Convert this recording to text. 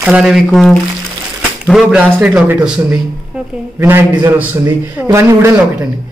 అలానే మీకు bro bracelet locket వస్తుంది. వినాయక్ డిజైన్ వస్తుంది. ఇవన్నీ వుడెన్ లాకెట్ అండి.